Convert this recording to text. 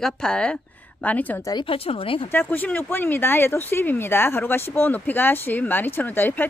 8, 12,000원짜리 8,000원에. 자, 96번입니다. 얘도 수입입니다. 가로가 15, 높이가 10, 12,000원짜리.